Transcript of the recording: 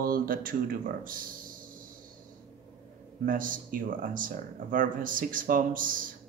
The to do verbs. Match your answer. A verb has six forms.